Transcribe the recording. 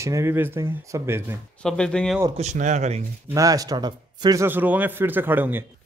मशीनें भी बेच देंगे, सब बेच देंगे, सब बेच देंगे और कुछ नया करेंगे, नया स्टार्टअप फिर से शुरू होंगे, फिर से खड़े होंगे।